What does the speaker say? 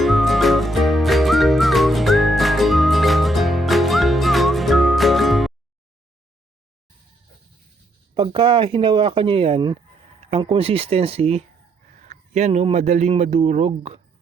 Pagka hinawakan nyo yan, ang consistency, yan no, madaling madurog.